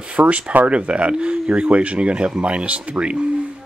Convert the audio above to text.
First part of that, your equation, you're going to have minus 3.